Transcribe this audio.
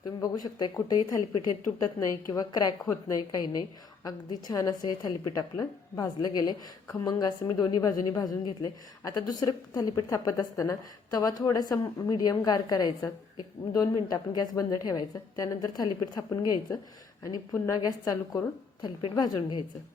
तुम्ही बघू शकताय, कुठेही थालीपीठ हे तुटत नाही किंवा क्रॅक होत नाही, काही नाही. अगदी छान असं हे थालीपीठ आपलं भाजलं गेले. खमंग असं मी दोन्ही बाजूनी भाजून घेतले. आता दुसरं थालीपीठ थापत असताना तवा थोडासा मीडियम गार करायचा. 1-2 मिनटं आपण गॅस बंद ठेवायचा. त्यानंतर थालीपीठ थापून घ्यायचं आणि पुन्हा गॅस चालू करून थालीपीठ भाजून घ्यायचं.